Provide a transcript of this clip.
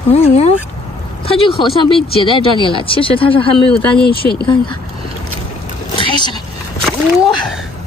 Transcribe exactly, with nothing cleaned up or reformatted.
嗯呀，它就好像被挤在这里了，其实它是还没有钻进去。你看，你看，抬起来，哇！